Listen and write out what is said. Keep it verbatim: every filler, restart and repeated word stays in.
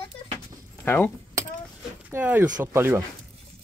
Heł? Ja już odpaliłem.